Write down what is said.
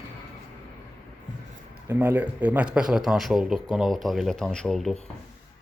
Deməli, mətbəxlə tanış olduq, qonaq otağı ilə tanış olduq.